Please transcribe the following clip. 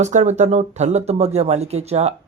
नमस्कार मित्रांनो, ठरलं तर मग या मालिकेच्या.